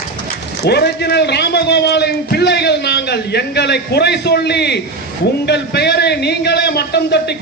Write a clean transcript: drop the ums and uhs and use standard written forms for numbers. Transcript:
Original ராமகோபாலின் பிள்ளைகள் நாங்கள். எங்களை குறை சொல்லி உங்கள் பெயரை நீங்களே மட்டம் தட்டி.